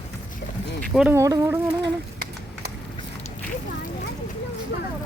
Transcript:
ஓடுங்க ஓடுங்க ஓடுங்க ஓடுங்க ஓடுங்க.